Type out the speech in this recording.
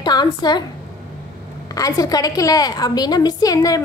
Answer கிடைக்கல அப்படின்னா miss என்ன?